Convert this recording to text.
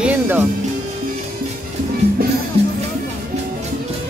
Lindo.